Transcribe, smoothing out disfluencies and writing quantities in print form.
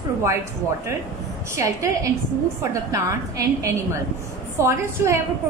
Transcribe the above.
Provides water, shelter and food for the plants and animal. Forest जो है वो।